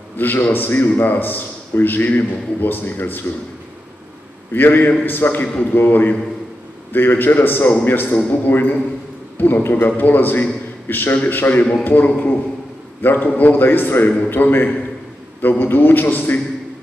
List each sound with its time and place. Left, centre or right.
0.2 s a man's voice: left
4.5 s a man's voice: left